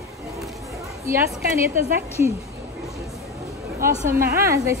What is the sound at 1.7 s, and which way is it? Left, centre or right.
Speech, right.